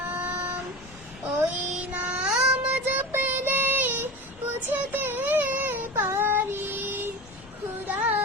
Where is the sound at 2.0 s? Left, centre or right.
Centre.